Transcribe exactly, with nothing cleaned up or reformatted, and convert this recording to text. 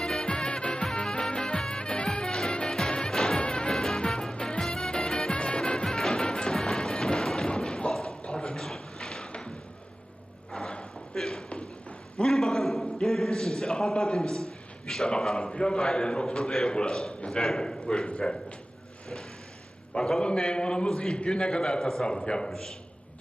Pardon. Buyurun bakalım, gelebilirsiniz. Apartman temiz. İşte bakalım pilot ailenin oturduğu ev burası. Güzel, buyurun güzel. Bakalım memurumuz ilk gün ne kadar tasarruf yapmış.